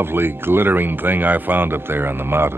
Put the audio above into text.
Lovely glittering thing I found up there on the mountain.